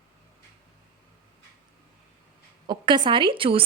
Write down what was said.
ఒక్కసారి చూసి.